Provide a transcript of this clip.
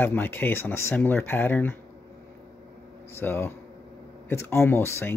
Have my case on a similar pattern, so it's almost